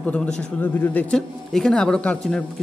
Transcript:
প্রথমত শেষ পর্যন্ত ভিডিও দেখছেন। এখানে আবারও কার চিহ্নের।